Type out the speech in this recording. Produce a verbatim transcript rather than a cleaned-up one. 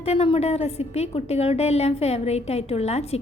നമ്മുടെ റെസിപ്പി കുട്ടികളുടെ എല്ലാം ഫേവറേറ്റ് ആയിട്ടുള്ള.